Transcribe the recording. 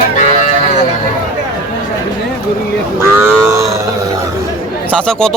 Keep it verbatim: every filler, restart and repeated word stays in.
চাচা কত?